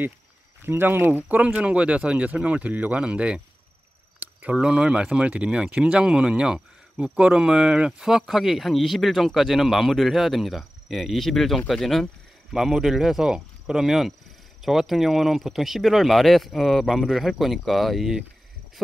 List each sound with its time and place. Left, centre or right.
0.7 s speech: right
1.1 s speech: right; by 18.2 s centre